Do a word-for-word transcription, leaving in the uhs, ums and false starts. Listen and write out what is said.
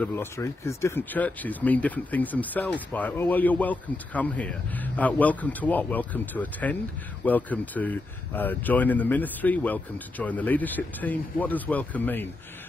Of a lottery, because different churches mean different things themselves by, oh, well, you're welcome to come here. Uh, welcome to what? Welcome to attend, welcome to uh, join in the ministry, welcome to join the leadership team. What does welcome mean?